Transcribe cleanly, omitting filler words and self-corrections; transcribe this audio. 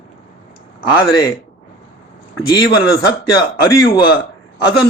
ಆದರೆ ಜೀವನದ ಸತ್ಯ ಅರಿಯುವ, ಅದನ್ನು.